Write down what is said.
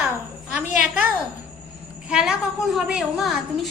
আমি একা? খেলা কখন হবে? ওমা, তুমি।